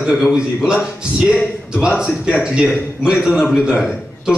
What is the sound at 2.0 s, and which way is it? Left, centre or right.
A man's voice, centre.